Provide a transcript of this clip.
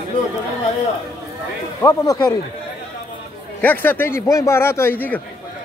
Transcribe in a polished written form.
Opa, meu querido. O que é que você tem de bom e barato aí, diga?